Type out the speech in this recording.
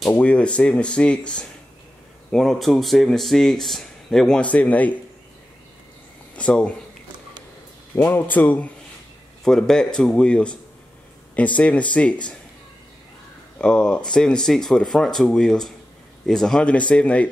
A wheel is 76, 102, 76, they're 178. So 102 for the back two wheels and 76 for the front two wheels is 178.